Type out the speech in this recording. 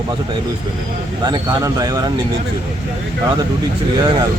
Bus టైర్లు ఊసిపోయింది. దానికి కారణం డ్రైవర్ అని నిందించారు. తర్వాత డ్యూటీ ఇచ్చి ఏదైనా కాదు.